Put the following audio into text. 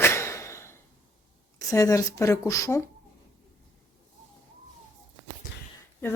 Все, я зараз перекушу. Я